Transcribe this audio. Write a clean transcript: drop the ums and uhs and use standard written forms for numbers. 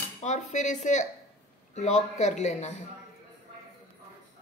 और फिर इसे लॉक कर लेना है।